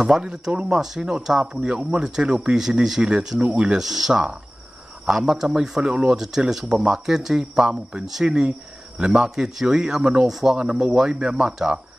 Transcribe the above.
Savali le 3 masina o tapunia uma le tele o pisinisi i le atunuu i le Aso Sa. Amata mai faleoloa tetele supamaketi, pamu penisini, le maketi o i'a ma nofoaga na maua ai meamata.